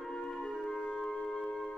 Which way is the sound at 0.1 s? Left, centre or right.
Centre.